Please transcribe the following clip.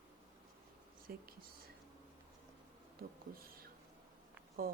8, 9, 10.